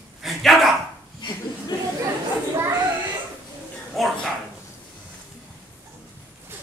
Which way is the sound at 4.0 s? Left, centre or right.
Centre.